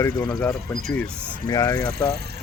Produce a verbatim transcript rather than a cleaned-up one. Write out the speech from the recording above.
दोन हजार पंचवीस. मी आहे आता.